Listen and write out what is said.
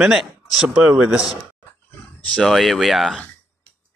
Minute, so bear with us. So here we are.